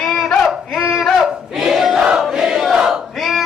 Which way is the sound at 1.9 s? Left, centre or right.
Right.